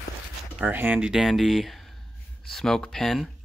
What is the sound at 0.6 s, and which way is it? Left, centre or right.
Speech, right.